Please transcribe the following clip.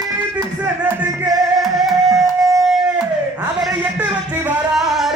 திசை நடுங்க. அவரை எட்டு வச்சு வரார்.